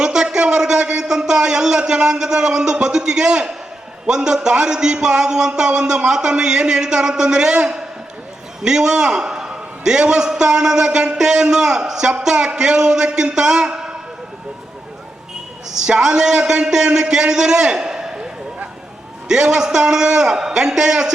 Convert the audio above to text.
ತುಳಿತಕ್ಕೆ ವರ್ಗ ಆಗಿದ್ದಂತ ಎಲ್ಲ ಜನಾಂಗದ ಒಂದು ಬದುಕಿಗೆ ಒಂದು ದಾರಿದೀಪ ಆಗುವಂತ ಒಂದು ಮಾತನ್ನು ಏನ್ ಹೇಳ್ತಾರಂತಂದ್ರೆ, ನೀವು ದೇವಸ್ಥಾನದ ಗಂಟೆಯನ್ನು ಶಬ್ದ ಕೇಳುವುದಕ್ಕಿಂತ ಶಾಲೆಯ ಗಂಟೆಯನ್ನು ಕೇಳಿದರೆ ದೇವಸ್ಥಾನದ ಗಂಟೆಯ.